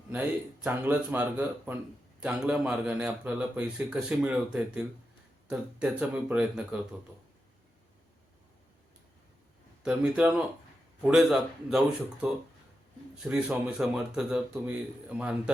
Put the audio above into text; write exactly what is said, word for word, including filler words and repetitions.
नाही, चांगलाच मार्ग, पण चांगल्या मार्गाने आपल्याला पैसे कसे मिळवता येतील, तर त्याचा मी प्रयत्न करत होतो. तर मित्रांनो, पुढे जा जाऊ शकतो. श्री स्वामी समर्थ जर तुम्ही मानता.